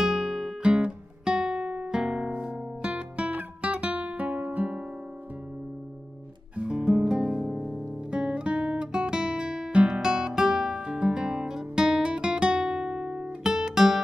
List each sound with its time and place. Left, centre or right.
0.0 s music: centre
0.6 s guitar: centre
6.5 s music: centre